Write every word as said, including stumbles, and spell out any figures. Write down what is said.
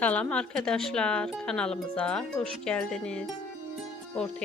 Salam arkadaşlar, kanalımıza hoş geldiniz. Ortaya